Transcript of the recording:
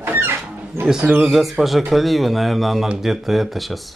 Если вы госпожа Калиева, наверное, она где-то это сейчас.